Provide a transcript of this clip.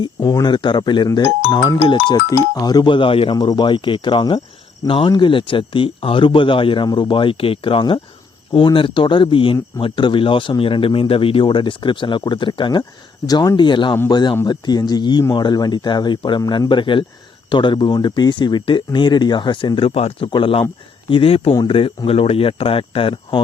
Owner தரப்பிலிருந்து 4,60,000 ரூபாய் கேட்குறாங்க. 4,60,000 ரூபாய் கேட்குறாங்க. ஓனர் தொடர்பு எண் மற்றும் விலாசம் இரண்டுமே இந்த வீடியோவோட டிஸ்கிரிப்ஷனில் கொடுத்துருக்காங்க. ஜாண்டியரில் 5055 இ மாடல் வண்டி தேவைப்படும் நண்பர்கள் தொடர்பு கொண்டு பேசிவிட்டு நேரடியாக சென்று பார்த்து கொள்ளலாம். இதே போன்று உங்களுடைய டிராக்டர்,